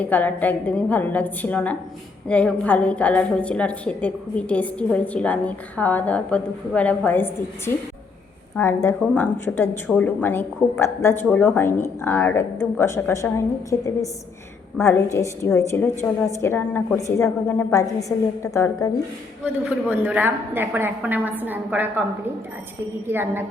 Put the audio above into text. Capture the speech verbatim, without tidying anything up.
কালারটা একদমই ভালো লাগছিল না। যাই হোক, ভালোই কালার হয়েছিল আর খেতে খুবই টেস্টি হয়েছিল। আমি খাওয়া দাওয়ার পর দুপুরবেলা ভয়েস দিচ্ছি। আর দেখো মাংসটা ঝোল, মানে খুব পাতলা ঝোলও হয়নি আর একদম কষা কষা হয়নি, খেতে বেশ ভালোই টেস্টি হয়েছিল। চলো আজকে রান্না করছি। দেখো এখানে পাঁচমিশালি একটা তরকারি। দুপুর বন্ধুরা, দেখো এখন আমার স্নান করা কমপ্লিট। আজকে কী কী রান্না।